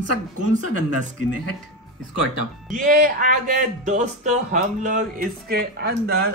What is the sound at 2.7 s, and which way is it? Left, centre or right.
A man's voice, right.